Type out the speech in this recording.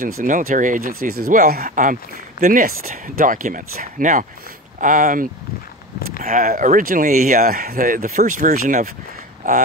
And military agencies as well, the NIST documents. Now, originally, the first version of